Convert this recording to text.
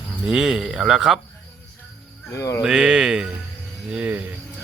นี่เอาแล้วครับ นี่ นี่